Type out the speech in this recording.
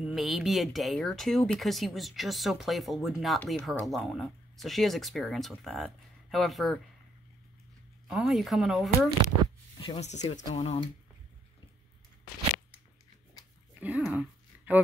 Maybe a day or two, because he was just so playful, would not leave her alone. So she has experience with that. However, oh, are you coming over? She wants to see what's going on. Yeah. However,